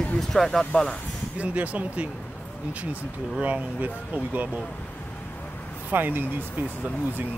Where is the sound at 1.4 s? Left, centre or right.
Right.